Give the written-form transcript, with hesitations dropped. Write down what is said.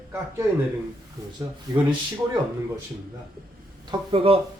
깎여 내린 거죠. 이거는 시골이 없는 것입니다. 턱뼈가.